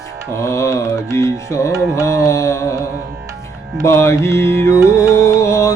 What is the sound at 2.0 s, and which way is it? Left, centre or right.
Carnatic music, centre.